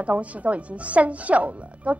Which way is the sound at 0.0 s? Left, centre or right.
Right.